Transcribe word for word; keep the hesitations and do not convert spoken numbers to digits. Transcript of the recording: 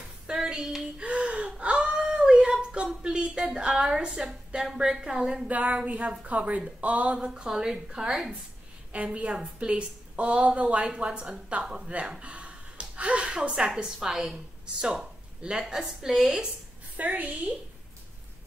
thirty. Oh, we have completed our September calendar. We have covered all the colored cards and we have placed all the white ones on top of them. How satisfying. So, let us place thirty.